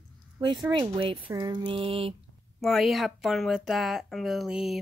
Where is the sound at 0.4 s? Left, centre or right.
Centre.